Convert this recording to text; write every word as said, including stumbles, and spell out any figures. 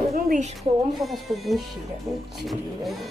No lixo, porque eu amo jogar as coisas. Mentira, mentira, gente.